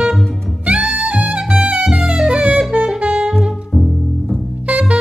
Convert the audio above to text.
(no speech)